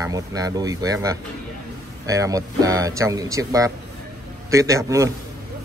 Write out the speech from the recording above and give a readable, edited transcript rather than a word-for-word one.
Một đùi của em vào. Đây là một trong những chiếc bát tuyệt đẹp luôn.